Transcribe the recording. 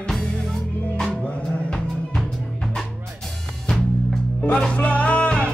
Butterfly.